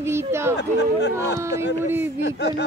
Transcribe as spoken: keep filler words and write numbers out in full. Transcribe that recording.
Ay, pobrecita, no.